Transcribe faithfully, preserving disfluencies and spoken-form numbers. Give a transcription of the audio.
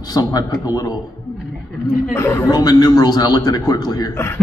Some I put the little the Roman numerals and I looked at it quickly here.